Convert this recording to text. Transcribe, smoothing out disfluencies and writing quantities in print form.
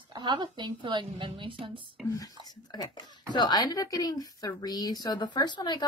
I have a thing for like manly scents. Okay, so I ended up getting three. So the first one I got